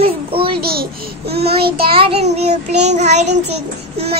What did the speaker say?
Is Goldie. My dad and we were playing hide and seek. My